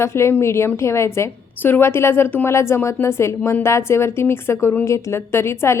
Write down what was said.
Flame medium ठेवायचं आहे. सुरुवातीला जर तुम्हाला जमत नसेल, मंद आचेवरती मिक्स करून घेतलं तरी चालेल.